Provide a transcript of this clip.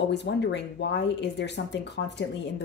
Always wondering, why is there something constantly in the